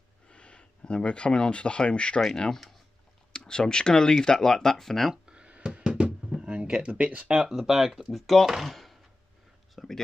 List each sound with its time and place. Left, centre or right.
0.3 s speech: left
3.3 s speech: centre
5.1 s a sound: right
6.5 s speech: right
7.2 s speech: centre
8.1 s speech: centre
9.8 s a sound: centre